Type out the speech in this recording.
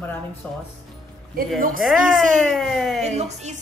Maraming sauce. It looks easy. It looks easy.